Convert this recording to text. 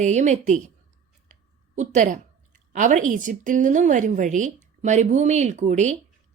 എത്തി. ഉത്തരം: അവർ ഈജിപ്തിൽ നിന്നും വരും വഴി മരുഭൂമിയിൽ കൂടി.